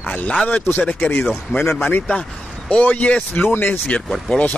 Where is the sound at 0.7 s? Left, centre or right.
Left.